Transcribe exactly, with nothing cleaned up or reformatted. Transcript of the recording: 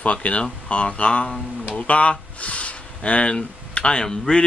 Fucking hell, Hong Kong, and I am really.